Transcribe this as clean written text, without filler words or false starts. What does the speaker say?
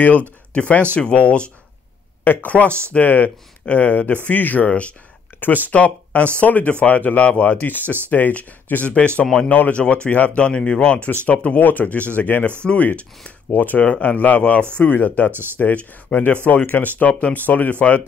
Build defensive walls across the fissures to stop and solidify the lava at each stage. This is based on my knowledge of what we have done in Iran to stop the water. This is again a fluid. Water and lava are fluid at that stage. When they flow, you can stop them, solidify.